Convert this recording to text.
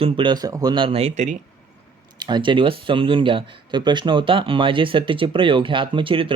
इथून पुढे असं होणार नाही, तरी आजच्या दिवस समजून घ्या. तर प्रश्न होता, माझे सत्याचे प्रयोग हे आत्मचरित्र.